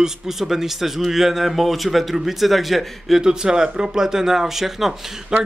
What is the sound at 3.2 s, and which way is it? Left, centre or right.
Speech, centre.